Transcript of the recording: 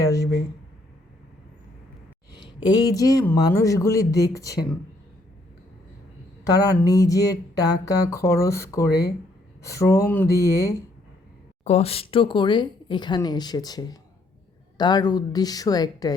আসবে। এই যে মানুষগুলি দেখছেন, তারা নিজের টাকা খরচ করে, শ্রম দিয়ে, কষ্ট করে এখানে এসেছে। তার উদ্দেশ্য একটাই।